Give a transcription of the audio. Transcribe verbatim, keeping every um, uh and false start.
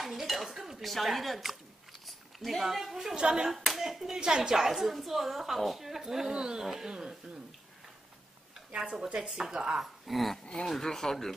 你的饺子根本不用小姨的那个专门蘸饺子做的好吃。嗯嗯嗯。鸭子，我再吃一个啊。嗯，嗯，这好吃。